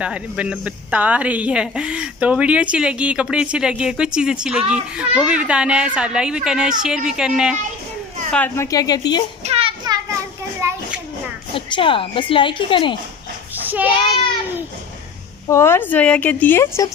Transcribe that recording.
बता रही है। तो वीडियो अच्छी लगी, कपड़े अच्छे लगे, कुछ चीज़ अच्छी लगी वो भी बताना है, साथ लाइक भी करना है, शेयर भी करना है। फातिमा क्या कहती है? अच्छा, बस लाइक he करें। और जोया कहती है सब।